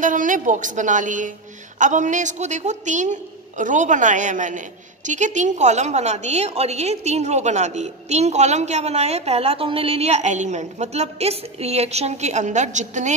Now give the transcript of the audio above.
अंदर हमने बॉक्स बना लिए। अब हमने इसको देखो 3 रो बनाए हैं मैंने, ठीक है, 3 कॉलम बना दिए और ये 3 रो बना दिए। 3 कॉलम क्या बनाए हैं, पहला तो हमने ले लिया एलिमेंट, मतलब इस रिएक्शन के अंदर जितने